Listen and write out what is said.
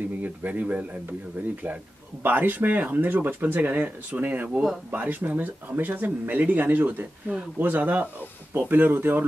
It very well and we are very glad. बारिश में हमने जो बचपन से गाने सुने हैं वो बारिश में हमें हमेशा से मेलेडी गाने जो होते हैं वो ज़्यादा पॉपुलर होते हैं और।